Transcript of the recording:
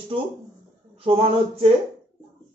2 সমান হচ্ছে।